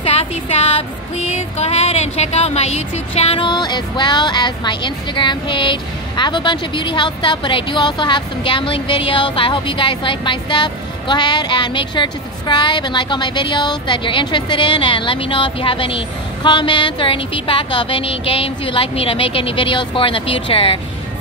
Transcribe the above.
Sassy Sabs, please go ahead and check out my YouTube channel as well as my Instagram page. I have a bunch of beauty health stuff, but I do also have some gambling videos. I hope you guys like my stuff. Go ahead and make sure to subscribe and like all my videos that you're interested in, and let me know if you have any comments or any feedback of any games you'd like me to make any videos for in the future.